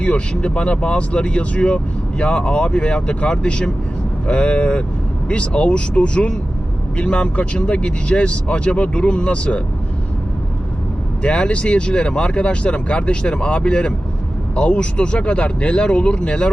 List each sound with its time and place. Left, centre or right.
0.0 s speech: left
11.2 s speech: left